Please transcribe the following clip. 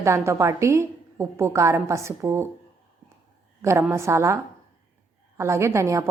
దాంతోపాటు ఉప్పు, కారం, పసుపు, గరం మసాలా, అలాగే ధనియా.